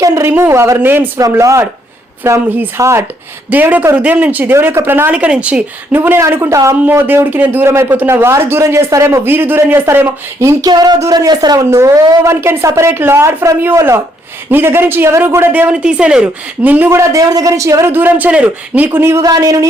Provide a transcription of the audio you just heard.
Can remove our names from Lord, from his heart. దేవుడి యొక్క హృదయం నుంచి, దేవుడి యొక్క ప్రణాళిక నుంచి. నువ్వు నేను అనుకుంటా, అమ్మో దేవుడికి నేను దూరం అయిపోతున్నా, వారు దూరం చేస్తారేమో, వీరు దూరం చేస్తారేమో, ఇంకెవరో దూరం చేస్తారేమో. No one can separate Lord from you, Lord. నీ దగ్గర నుంచి ఎవరు కూడా దేవుని తీసేయలేరు. నిన్ను కూడా దేవుడి దగ్గర నుంచి ఎవరు దూరం చేయలేరు. నీకు నీవుగా నేను.